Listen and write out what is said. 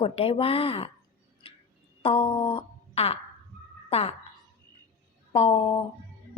กดได้ว่า ตอ อะ ตะ ปอ